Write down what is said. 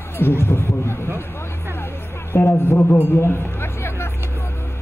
Rzeczpospolitej. Teraz wrogowie.